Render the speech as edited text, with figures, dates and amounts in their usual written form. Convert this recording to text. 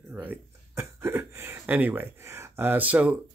Right? Anyway, so